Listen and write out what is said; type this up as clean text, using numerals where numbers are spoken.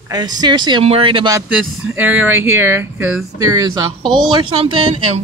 I seriously am worried about this area right here because there is a hole or something and